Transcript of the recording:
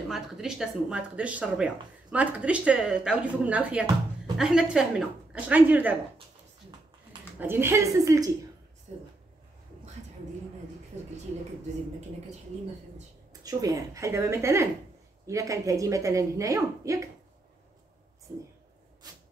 ما تقدريش تسمو، ما تقدريش تشربيها، ما تقدريش تعاودي فوق منها الخياطة. احنا تفاهمنا. اش غندير دابا؟ غادي نحل سلسلتي. واخا تعاودي لينا هذيك كيفاش قلتي الا كدوزي بالماكينه كتحلي، ما فهمتش. شوفي بحال دابا مثلا الا كانت هذه مثلا هنايا ياك، سني.